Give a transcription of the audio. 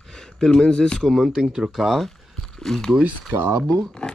Pelo menos esse comando tem que trocar os dois cabos.